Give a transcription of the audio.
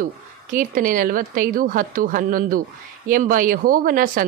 ಕೀರ್ತನೆ 45:10-11 ಎಂಬ ಯೆಹೋವನ.